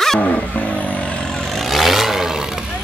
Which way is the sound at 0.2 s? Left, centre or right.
Left.